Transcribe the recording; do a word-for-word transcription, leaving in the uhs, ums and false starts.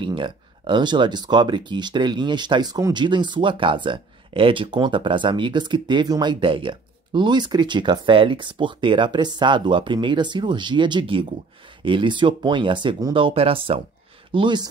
Ângela descobre que Estrelinha está escondida em sua casa. Ed conta para as amigas que teve uma ideia. Luz critica Félix por ter apressado a primeira cirurgia de Guigo. Ele se opõe à segunda operação. Luz.